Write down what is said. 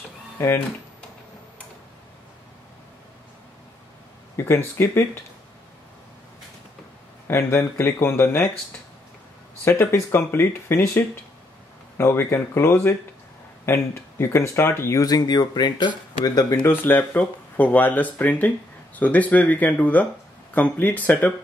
And you can skip it and then click on the next. Setup is complete, finish it. Now we can close it and you can start using your printer with the Windows laptop for wireless printing. So this way we can do the complete setup.